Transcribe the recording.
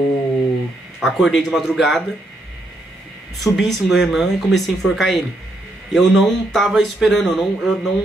Acordei de madrugada, subi em cima do Renan e comecei a enforcar ele. Eu não tava esperando, eu não.